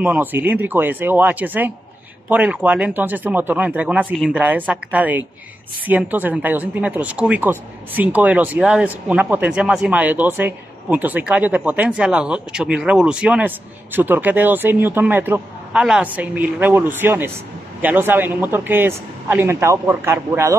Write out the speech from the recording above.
Monocilíndrico SOHC, por el cual entonces este motor nos entrega una cilindrada exacta de 162 centímetros cúbicos, 5 velocidades, una potencia máxima de 12.6 caballos de potencia a las 8000 revoluciones, su torque es de 12 Nm a las 6000 revoluciones. Ya lo saben, un motor que es alimentado por carburador.